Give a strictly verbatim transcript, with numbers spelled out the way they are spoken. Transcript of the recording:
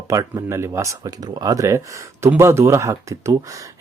ಅಪಾರ್ಟ್ಮೆಂಟ್ನಲ್ಲಿ ವಾಸವಾಗಿದ್ರು. ಆದರೆ ತುಂಬಾ ದೂರ ಆಗ್ತಿತ್ತು.